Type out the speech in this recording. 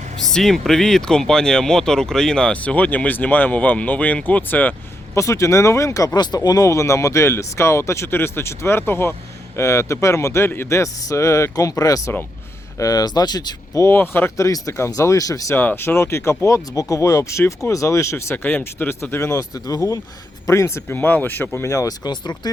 Всім привіт, компанія Мотор Україна. Сьогодні ми знімаємо вам новинку. Це, по суті, не новинка, а просто оновлена модель Скаута 404. Тепер модель іде з компресором. Значить, по характеристикам залишився широкий капот з боковою обшивкою, залишився КМ 490 двигун. В принципі, мало що помінялось конструктивно.